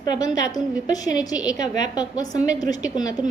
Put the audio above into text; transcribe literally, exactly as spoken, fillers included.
प्रबंधातून विपश्यनेची एका व्यापक व सम्यक दृष्टिकोनातून.